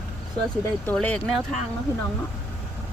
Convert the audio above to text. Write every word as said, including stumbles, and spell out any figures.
ส่วนสิได้ตัวเลขแนวทางเนาะพี่น้องเนาะ